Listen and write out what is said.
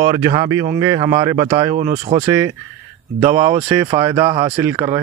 और जहाँ भी होंगे हमारे बताए हुए नुस्ख़ों से, दवाओं से फ़ायदा हासिल कर रहे।